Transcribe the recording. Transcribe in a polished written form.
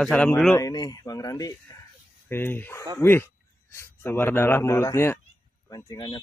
Salam dulu. Ini Bang Randi. Wih, keluar darah mulutnya. Pancingannya.